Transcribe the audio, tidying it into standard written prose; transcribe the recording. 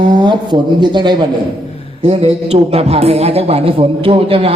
ดฝนเฮ็ดจังไดบัดนี้เฮ็ดจังไดจูบหน้าผากให้อาจักบาทในฝนจูบจังได